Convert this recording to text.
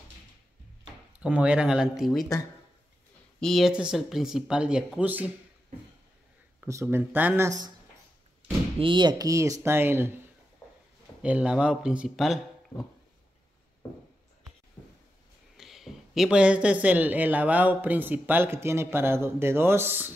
Como eran a la antigüita. Y este es el principal jacuzzi con sus ventanas. Y aquí está el lavabo principal. Y pues este es el lavabo principal que tiene para de dos.